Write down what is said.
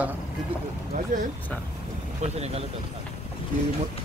Rajesh. ऊपर से निकालो तो अच्छा। ये।